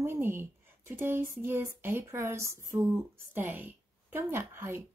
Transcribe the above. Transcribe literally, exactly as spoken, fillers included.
Winnie. Today is April Fool's Day. 今日係。